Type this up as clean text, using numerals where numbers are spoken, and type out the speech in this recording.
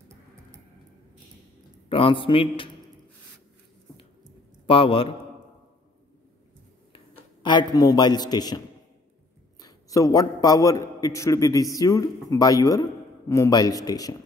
Transmit power at mobile station. So what power it should be received by your mobile station.